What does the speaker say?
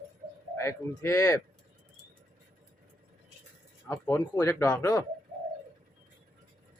ไปกรุงเทพ เอาผลคู่จักดอกดู